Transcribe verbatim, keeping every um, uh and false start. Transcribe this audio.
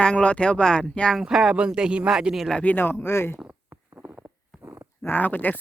ย่างเลาะแถวบ้านย่างพาเบิ่งแต่หิมะอยู่นี่ล่ะพี่น้องเอ้ย หนาวก็จัก